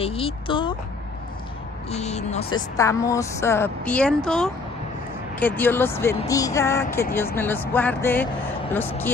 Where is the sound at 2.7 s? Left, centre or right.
Centre.